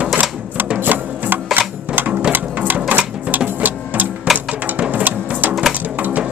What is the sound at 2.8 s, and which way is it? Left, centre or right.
Sewing machine, right.